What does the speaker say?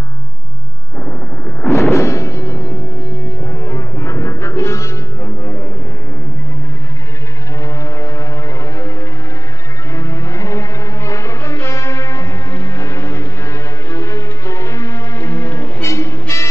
(no speech)